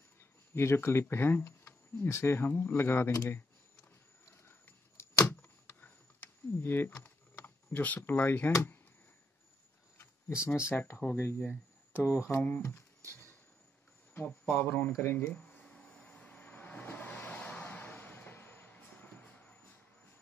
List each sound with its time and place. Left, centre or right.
0.6 s speech: left
4.3 s a sound: left
6.6 s speech: left
9.9 s a sound: left
10.7 s speech: left
14.1 s speech: left
15.3 s vehicle: centre